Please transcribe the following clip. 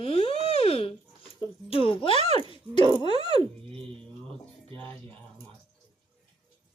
দেবো এমন, দেবো এমন। ও ছুটে আসে আর মাছ।